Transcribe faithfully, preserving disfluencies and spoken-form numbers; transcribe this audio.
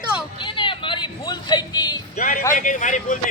કેને મારી ભૂલ થઈ હતી? જો આ રીતે કીધું, મારી ભૂલ થઈ.